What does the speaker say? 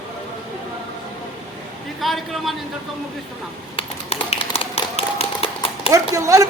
ఈ కార్యక్రమాన్ని ఇంతటితో ముగిస్తున్నాం. వర్ధిల్లాలి.